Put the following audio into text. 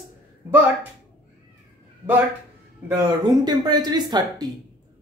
But the room temperature is 30.